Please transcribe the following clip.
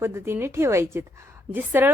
पद्धतीने ठेवायचेत. जे सरळ.